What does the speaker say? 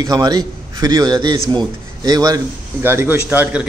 हमारी फ्री हो जाती है, स्मूथ। एक बार गाड़ी को स्टार्ट करके।